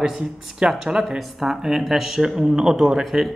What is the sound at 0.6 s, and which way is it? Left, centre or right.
Speech, centre.